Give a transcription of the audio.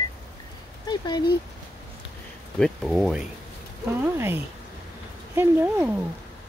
Hi, buddy. Good boy. Hi. Hello.